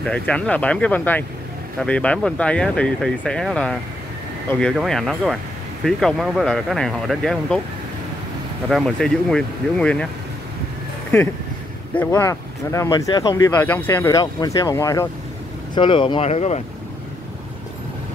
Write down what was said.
Để tránh là bám cái vân tay. Tại vì bám vân tay á, thì sẽ là tội nghiệp cho máy ảnh đó các bạn, phí công á, với lại khách hàng họ đánh giá không tốt. Thật ra mình sẽ giữ nguyên nhé. Đẹp quá ha. Mình sẽ không đi vào trong xem được đâu, mình xem ở ngoài thôi, sơ lược ở ngoài thôi các bạn.